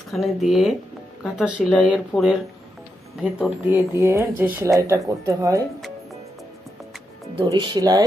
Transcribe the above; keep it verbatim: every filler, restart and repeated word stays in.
এখানে দিয়ে কাঁথা সেলাইয়ের ফোড়ের ভেতর দিয়ে দিয়ে যে সেলাইটা করতে হয়, দড়ি সেলাই।